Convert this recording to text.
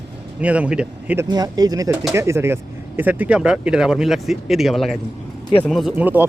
নিয়ে যাবো heater, heater নিয়ে এই জন্য এই সাইড থেকে এই সাইডে গেছে, এই সাইড থেকে আমরা এটা আবার মিল রাখছি, এদিকে আবার লাগাই দিব, ঠিক আছে। মূলত।